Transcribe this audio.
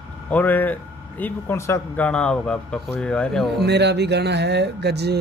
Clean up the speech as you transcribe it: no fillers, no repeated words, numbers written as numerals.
और ये भी कौन सा गाना होगा आपका, कोई आ रहा हो? मेरा भी गाना है गज।